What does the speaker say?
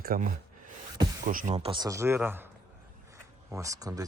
Кожного пасажира. Ось.